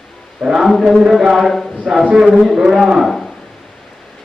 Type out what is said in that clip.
Ramchandra Gad, Saswadi, Dodamarg.